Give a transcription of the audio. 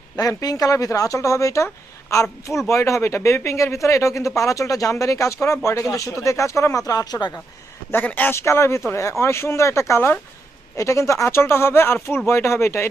দেখেন pink colour ভিতরে আঁচলটা হবে এটা, আর ফুল বডিটা হবে এটা বেবি পিঙ্কের ভিতরে। এটাও কিন্তু পাড়াচলটা জামদানি কাজ করা, বডিটা কিন্তু সুতো দিয়ে কাজ করা, মাত্র 800 টাকা। দেখেন অ্যাশ কালার ভিতরে অনেক সুন্দর একটা কালার, এটা কিন্তু আঁচলটা হবে আর ফুল বডিটা হবে এটা।